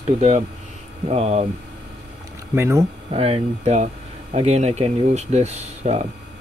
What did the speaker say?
To the menu, and again I can use this.